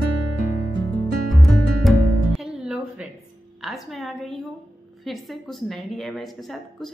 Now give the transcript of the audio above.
Hello friends, आज मैं आ गई हूँ फिर से कुछ नए DIYs के साथ, कुछ।